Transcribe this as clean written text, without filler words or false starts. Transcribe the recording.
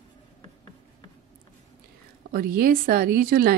और ये सारी जो लाइन।